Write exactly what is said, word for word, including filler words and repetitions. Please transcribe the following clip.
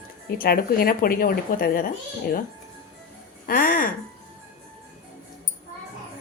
ఇట్లా అడుక్కుగినా పొడిగా ఉండిపోతుంది కదా. ఇగో. ఆ.